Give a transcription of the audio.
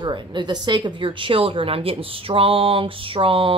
The sake of your children. I'm getting strong, strong.